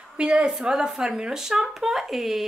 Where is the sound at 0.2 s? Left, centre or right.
Centre.